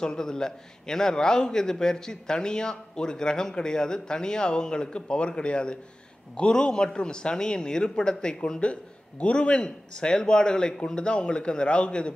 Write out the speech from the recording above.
சொல்கிறது இல்லை. ஏன்னா ராகு கேது பெயர்ச்சி தனியாக ஒரு கிரகம் கிடையாது, தனியாக அவங்களுக்கு பவர் கிடையாது. குரு மற்றும் சனியின் இருப்பிடத்தை கொண்டு, குருவின் செயல்பாடுகளை கொண்டு தான் உங்களுக்கு அந்த ராகு கேது.